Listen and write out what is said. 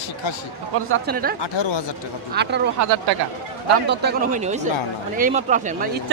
খাসি। কত চাচ্ছেন এটা? 18,000 টাকা। 18,000 টাকা। দাম দর তো এখনো হয়নি, হয়েছে? না, না। মানে এই মাত্র আসেন, মানে ইচ্ছা।